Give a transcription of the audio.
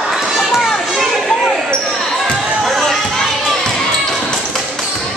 Come on, 3 points.